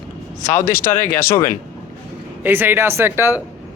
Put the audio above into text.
South স্টারের gas oven. এই সাইডে আছে একটা।